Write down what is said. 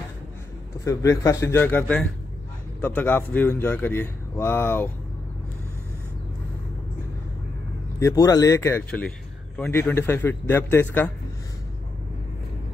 तो फिर breakfast enjoy करते हैं, तब तक आप व्यू एंजॉय करिए। वाह, ये पूरा लेक है actually, 20-25 feet depth है इसका।